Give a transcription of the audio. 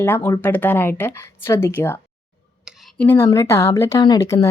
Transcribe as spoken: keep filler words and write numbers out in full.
എല്ലാം ഉൾപ്പെടുത്താനായിട്ട് ശ്രദ്ധിക്കുക. ഇനി നമ്മൾ ടാബ്ലറ്റാണ് എടുക്കുന്നത്.